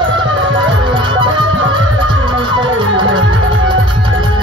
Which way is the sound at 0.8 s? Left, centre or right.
Centre.